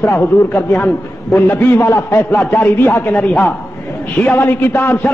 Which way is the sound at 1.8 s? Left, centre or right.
Left.